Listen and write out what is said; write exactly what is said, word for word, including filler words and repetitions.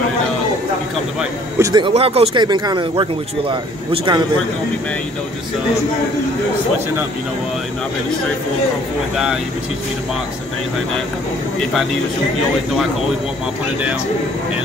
And uh, he comes to fight. What you think? Well, how Coach K been kind of working with you a lot? What you kind of been working on me, man? You know, just uh, switching up. You know, uh, you know, I've been a straightforward, come forward guy. He been teaching me the box and things like that. If I need to shoot, he always know I can always walk my opponent down. And